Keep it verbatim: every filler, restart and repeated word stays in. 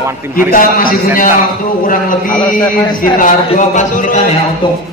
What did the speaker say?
Kita masih punya waktu kurang lebih sekitar dua belas menitan ya untuk.